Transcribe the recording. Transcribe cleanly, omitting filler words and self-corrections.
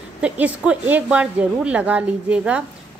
तो इसको एक बार ज़रूर लगा लीजिएगा।